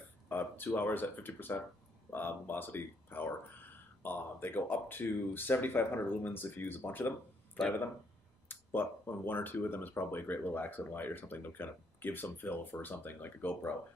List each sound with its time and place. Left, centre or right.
0.3 s speech: left
8.5 s speech: left